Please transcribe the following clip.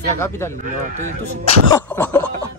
Fui a Capital y no, estoy de Tusi.